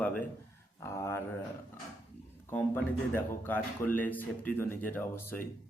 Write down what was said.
পাবে। আর কোম্পানিতে দেখো কাজ করলে সেফটি তো নিজের অবশ্যই।